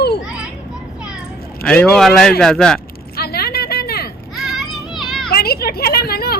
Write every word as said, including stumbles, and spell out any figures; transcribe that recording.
આયો આ લાઈ જા જા. આ ના ના ના ના, પણ ઈ તો ઠેલામાં નો.